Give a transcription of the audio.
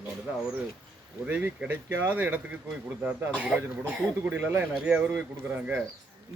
அவர் உதவி கிடைக்காத இடத்துக்கு போய் கொடுத்தா தான் அது பிரயோஜனப்படும். தூத்துக்குடியிலலாம் நிறைய பேர் போய் கொடுக்குறாங்க.